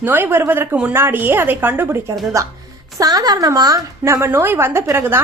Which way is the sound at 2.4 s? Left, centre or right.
Right.